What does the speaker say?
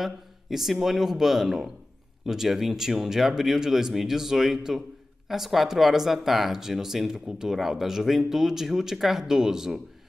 E Simone Urbano. No dia 21 de abril de 2018, às 4 horas da tarde, no Centro Cultural da Juventude Ruth Cardoso.